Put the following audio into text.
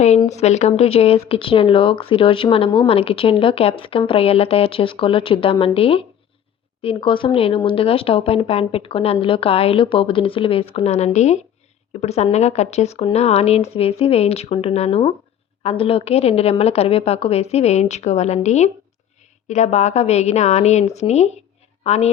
Friends, welcome to JS kitchen and vlogs. ఈరోజు మనము మన కిచెన్లో క్యాప్సికమ్ ఫ్రై ఎలా తయారు చేసుకోవాలో చూద్దామండి. దీనికోసం నేను ముందుగా స్టవ్ పైన ప్యాన్ పెట్టుకొని అందులో కాయలు, పోపు దినుసులు వేసుకున్నానండి. ఇప్పుడు సన్నగా కట్ చేసుకున్న ఆనియన్స్ వేసి వేయించుకుంటున్నాను. అందులోకి 2 రెమ్మల కరివేపాకు వేసి వేయించుకోవాలండి. ఇలా బాగా వేగిన ఆనియన్స్.